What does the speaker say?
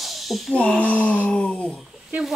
Whoa!